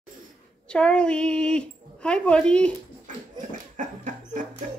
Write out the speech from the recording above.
Charlie! Hi, buddy.